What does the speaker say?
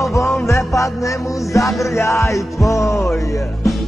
Ne padnem u zagrljaj tvoj.